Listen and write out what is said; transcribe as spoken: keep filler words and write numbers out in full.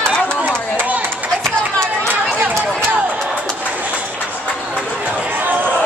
Let's go, Margaret. Here we go. Let's go.